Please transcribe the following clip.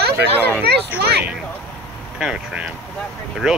Big long train. Kind of a tram. The real